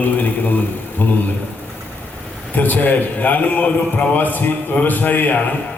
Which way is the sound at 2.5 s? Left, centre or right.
Left.